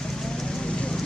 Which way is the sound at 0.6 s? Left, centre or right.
Left.